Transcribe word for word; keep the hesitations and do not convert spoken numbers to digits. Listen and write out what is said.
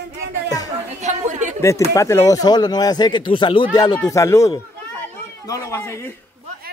Destripátelo vos solo, no vaya a ser que tu salud, diablo, tu salud. No lo va a seguir.